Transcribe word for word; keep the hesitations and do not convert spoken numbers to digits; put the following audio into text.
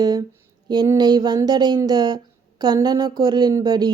என்னை வந்தடைந்த கண்டனக் குரலின்படி.